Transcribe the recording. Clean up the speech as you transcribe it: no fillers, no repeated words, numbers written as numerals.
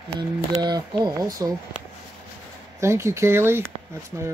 And oh, also, thank you, Kaelee. That's my